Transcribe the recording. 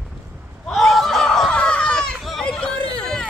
I got it!